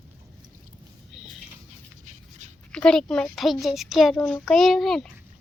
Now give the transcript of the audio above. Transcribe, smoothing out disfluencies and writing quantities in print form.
ઘડીકમાં થઈ જઈશ, કેરુનું કર્યું હે ને.